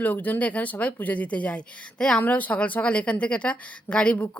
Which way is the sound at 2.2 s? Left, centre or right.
Left.